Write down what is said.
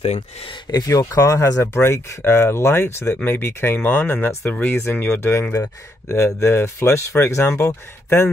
If your car has a brake light that maybe came on and that's the reason you're doing the flush, for example, then